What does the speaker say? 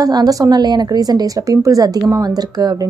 நான் தான் சொன்னேன் இல்லையா, எனக்கு ரீசெண்ட் டேஸில் பிம்பிள்ஸ் அதிகமாக வந்திருக்கு அப்படின்னு.